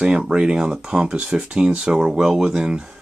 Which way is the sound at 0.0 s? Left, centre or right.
Centre.